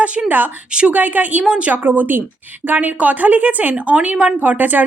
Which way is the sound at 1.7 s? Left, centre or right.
Right.